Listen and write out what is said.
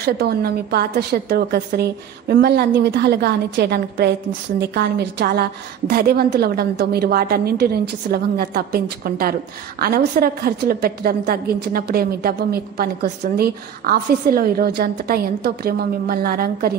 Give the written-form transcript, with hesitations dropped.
కక్షతో ఉన్న మీ పాత శత్రువు ఒక స్త్రీ మిమ్మల్ని అన్ని విధాలుగా హాని చేయడానికి ప్రయత్నిస్తుంది. కానీ మీరు చాలా ధైర్యవంతులవడంతో మీరు వాటన్నింటి నుంచి సులభంగా తప్పించుకుంటారు. అనవసర ఖర్చులు పెట్టడం తగ్గించినప్పుడే మీ డబ్బు మీకు పనికొస్తుంది. ఆఫీసులో ఈ రోజంతటా ఎంతో ప్రేమ మిమ్మల్ని అలంకరించింది.